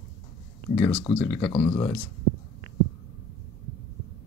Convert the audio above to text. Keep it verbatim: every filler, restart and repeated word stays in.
Гироскутер или как он называется.